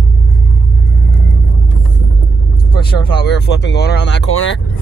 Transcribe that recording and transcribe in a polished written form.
For sure thought we were flipping going around that corner.